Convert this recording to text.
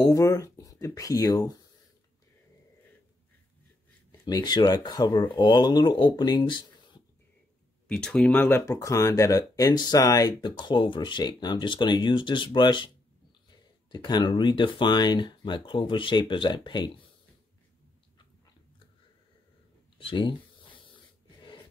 Over the peel. Make sure I cover all the little openings between my leprechaun that are inside the clover shape. Now I'm just going to use this brush to kind of redefine my clover shape as I paint. See?